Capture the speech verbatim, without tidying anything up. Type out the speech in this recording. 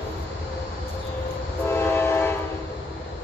(no speech)